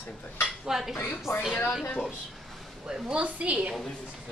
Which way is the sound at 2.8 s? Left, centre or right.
Centre.